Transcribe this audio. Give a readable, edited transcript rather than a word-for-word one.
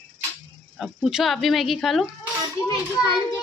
अब पूछो, आप भी मैगी खा लो। आप भी मैगी खा लो।